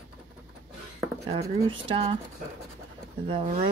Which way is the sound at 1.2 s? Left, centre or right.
Right.